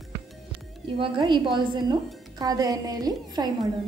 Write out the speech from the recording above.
ಇವಾಗ ಈ ಬಾಲ್ಸನ್ನು ಕಾದ ಎಣ್ಣೆಯಲ್ಲಿ ಫ್ರೈ ಮಾಡೋಣ.